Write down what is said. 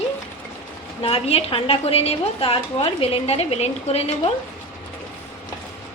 নাবিয়ে ঠান্ডা করে নেব, তারপর ব্লেন্ডারে ব্লেন্ড করে নেব।